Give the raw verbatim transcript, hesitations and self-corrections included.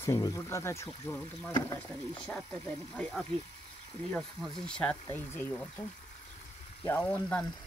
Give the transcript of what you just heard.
Burada da çok yoruldum arkadaşlar. İnşaatta beni bayağı bir biliyorsunuz inşaatta iyice yordum. Ya ondan.